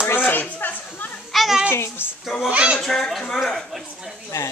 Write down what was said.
Where is he? I got it. James. Don't walk on the track. Come on up.